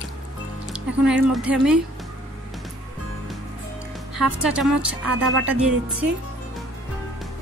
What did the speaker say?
এখন এর মধ্যে আমি হাফ চা চামচ আদা বাটা দিয়ে দিচ্ছি।